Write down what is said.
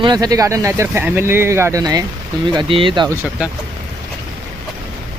मुलांसाठी गार्डन नाही तर फॅमिली गार्डन आहे, तुम्ही कधीही जाऊ शकता.